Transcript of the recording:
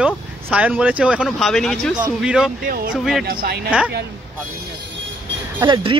সায়ন বলেছে ও এখনো ভাবেনি কিছু। সুবীরও, হ্যাঁ আচ্ছা, ড্রিম।